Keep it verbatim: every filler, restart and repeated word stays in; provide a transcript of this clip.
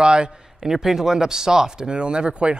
And your paint will end up soft and it'll never quite